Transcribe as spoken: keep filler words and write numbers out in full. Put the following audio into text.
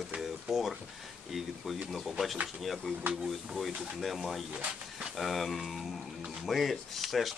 Поверх і відповідно побачили, що ніякої бойової зброї тут немає. Ем, Ми все ж